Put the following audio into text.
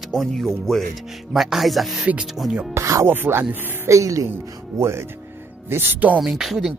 On your word. My eyes are fixed on your powerful, unfailing word. This storm, including